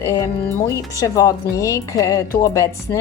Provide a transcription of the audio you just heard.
Mój przewodnik tu obecny.